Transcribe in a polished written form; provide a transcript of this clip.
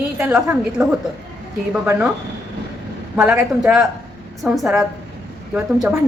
त्यांना सांगितलं होतं की बाबांनो, मला काय तुमच्या संसारात किंवा तुमच्या भांडणात.